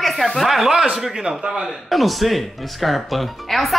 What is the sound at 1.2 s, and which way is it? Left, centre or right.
Speech, centre.